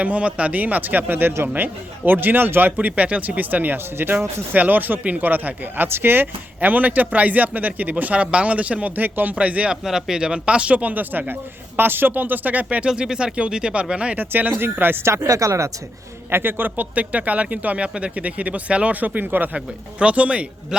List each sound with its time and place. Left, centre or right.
0.0 s speech: right
9.8 s speech: centre; by 12.6 s right
12.9 s speech: centre
14.2 s speech: right
15.0 s speech: right
16.3 s speech: right
19.5 s speech: right